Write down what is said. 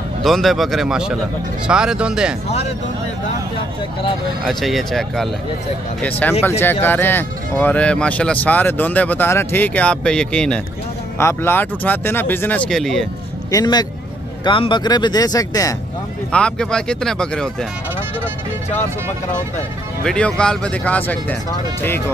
दोंदे बकरे माशाल्लाह, सारे दोंदे हैं। सारे दोंदे, दांत आप चेक करा लो। अच्छा ये चेक कर लें, ये सैंपल चेक कर रहे हैं और माशाल्लाह सारे दोंदे बता रहे हैं। ठीक है, आप पे यकीन है। आप लाट उठाते हैं ना बिजनेस के लिए, इनमें कम बकरे भी दे सकते हैं। आपके पास कितने बकरे होते हैं? 300-400 बकरा होता है। वीडियो कॉल पे दिखा सकते हैं। ठीक हो।